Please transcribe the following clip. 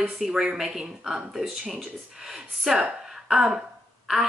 See where you're making those changes. So I